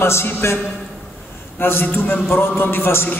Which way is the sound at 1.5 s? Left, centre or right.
Left.